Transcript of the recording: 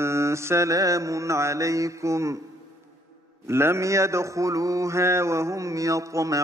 سلام عليكم. لم يدخلوها وهم يطمعون.